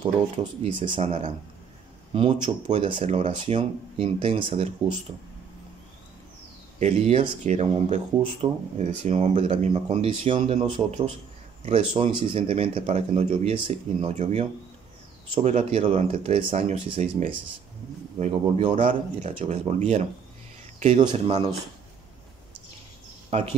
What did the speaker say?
Por otros y se sanarán. Mucho puede hacer la oración intensa del justo. Elías, que era un hombre justo, es decir, un hombre de la misma condición de nosotros, rezó insistentemente para que no lloviese y no llovió sobre la tierra durante 3 años y 6 meses. Luego volvió a orar y las lluvias volvieron. Queridos hermanos, aquí